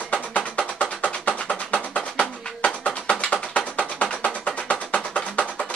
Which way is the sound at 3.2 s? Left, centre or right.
Left.